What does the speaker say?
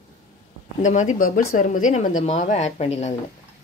இந்த மாதிரி பபுள்ஸ் வரும்போதே நம்ம இந்த மாவை ஆட் பண்ணிடலாம் அதில்.